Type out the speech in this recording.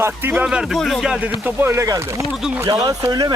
Taktiği ben verdim. Düz gel dedim, topu öyle geldi. Vurdum. Yalan söyleme.